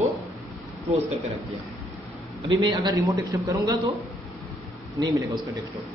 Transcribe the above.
Close करके रख दिया। अभी मैं अगर रिमोट डेस्कटॉप करूंगा तो नहीं मिलेगा उसका डेस्कटॉप।